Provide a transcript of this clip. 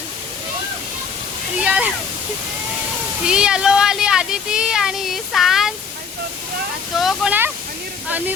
प्रिया, ही yellow वाली आदिती आणि ही सांज, तो कोण आहे?